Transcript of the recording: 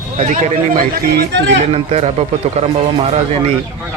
अधिकाऱ्यांनी माहिती दिल्यानंतर हबप तुकाराम बाबा महाराज यांनी.